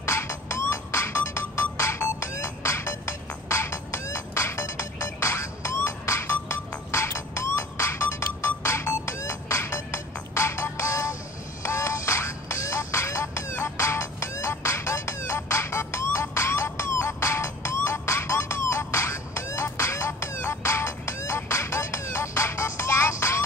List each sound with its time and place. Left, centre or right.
0.0 s music: left